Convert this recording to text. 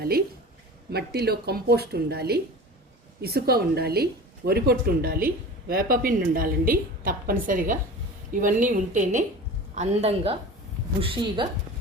మట్టిలో కంపోస్ట్ ఉండాలి, ఇసుక ఉండాలి, వరిపొట్టు ఉండాలి, వేపపిండి ఉండాలండి తప్పనిసరిగా. ఇవన్నీ ఉంటేనే అందంగా బుషీగా.